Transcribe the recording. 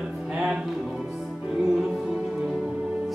I've had the most beautiful dream.